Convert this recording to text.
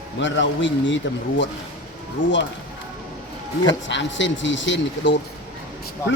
เหมือนเราวิ่งหนีตำรวจ รั้ว ลวดสามเส้นสี่เส้นนี่กระโดด